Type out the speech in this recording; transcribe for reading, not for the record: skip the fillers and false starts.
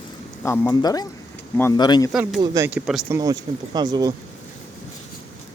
Там мандарин. В мандарині теж були деякі перестановочки, показували.